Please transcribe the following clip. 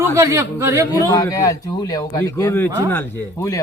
શું કરશે? કરીએ પૂરું? માગે હાલશું, હું લેવું ખાલી કેમ? વીઘો વેચી નાલશે. હું લેવું?